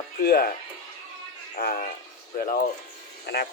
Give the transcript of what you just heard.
เพื่อเราอนาคต